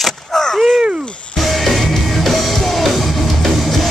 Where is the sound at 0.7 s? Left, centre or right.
Right.